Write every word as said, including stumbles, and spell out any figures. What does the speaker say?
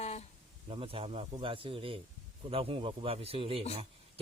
เรามาถามว่าครูบาซื้อเลขเราหู้ว่าครูบาไปซื้อเลขนะ